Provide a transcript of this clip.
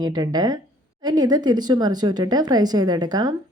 ഇനി ഇത് തിരിച്ചു മറിച്ചു ഇട്ടിട്ട് ഫ്രൈ ചെയ്തെടുക്കാം.